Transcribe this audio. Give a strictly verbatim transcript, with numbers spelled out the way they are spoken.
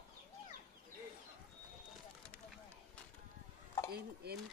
ఏం ఏం.